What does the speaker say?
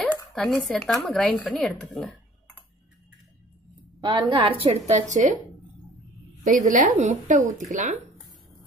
தண்ணி சேர்த்தாம கிரைண்ட் பண்ணி எடுத்துக்கோங்க. பாருங்க, அரைச்சி எடுத்தாச்சு. இப்போ இதில் முட்டை ஊற்றிக்கலாம்.